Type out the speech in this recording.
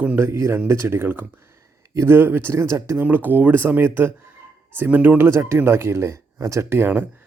ഉണ്ട് ഈ രണ്ട് ചെടികൾക്കും. ഇത് വെച്ചിരിക്കുന്ന ചട്ടി നമ്മൾ കോവിഡ് സമയത്ത് സിമെൻറ്റ് കൊണ്ടുള്ള ചട്ടി ഉണ്ടാക്കിയില്ലേ, ആ ചട്ടിയാണ്.